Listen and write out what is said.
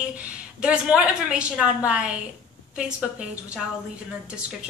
There's more information on my Facebook page, which I'll leave in the description.